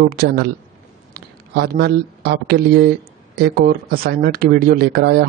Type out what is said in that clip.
YouTube channel. आज मैं आपके लिए एक और असाइनमेंट की वीडियो लेकर आया।